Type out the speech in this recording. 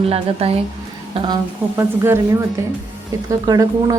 लागत आहे. खूपच गरमी होते, इतकं कडक ऊन.